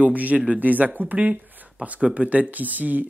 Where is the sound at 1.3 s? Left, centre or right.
Right.